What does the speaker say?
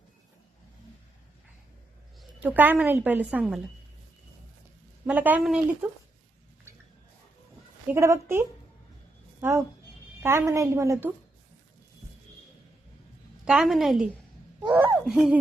तू काय म्हणाली पहिले सांग मला. मला काय म्हणाली तू? इकडे बघती. हो, काय म्हणाली मला तू? काय म्हणाली?